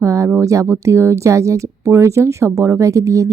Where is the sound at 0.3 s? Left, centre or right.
Right.